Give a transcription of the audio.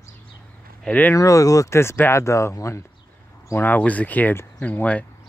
It didn't really look this bad though when I was a kid and went.